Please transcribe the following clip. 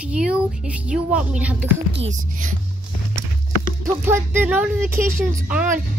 You want me to have the cookies, put the notifications on.